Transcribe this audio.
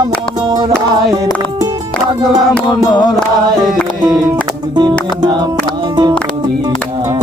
মনোরায় রে, পাগলা মনোরায় রে, ডুব দিলে না পাঁচ দরিয়া।